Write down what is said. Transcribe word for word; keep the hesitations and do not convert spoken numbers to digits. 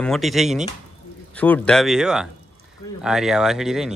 મોટી થઈ ગઈ ની છૂટ ધાવી હેવા આર્યા વાછડી રહી.